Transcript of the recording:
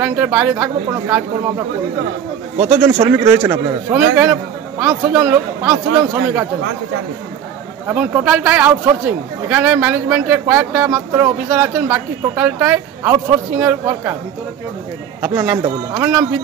প্ল্যান্টের বাইরে থাকবো, কোনো কাজকর্ম আমরা করবো না। কতজন শ্রমিক রয়েছেন আপনারা? শ্রমিক এখানে 500 জন লোক, 500 জন শ্রমিক আছেন এবং টোটালটাই আউটসোর্সিং। এখানে ম্যানেজমেন্টের কয়েকটা মাত্র অফিসার আছেন, বাকি টোটালটাই আউটসোর্সিংয়ের ওয়ার্কার। আপনার নামটা বলুন। আমার নাম।